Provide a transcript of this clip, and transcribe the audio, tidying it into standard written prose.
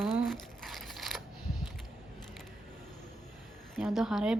ಯಾವುದೋ ಹರೆ.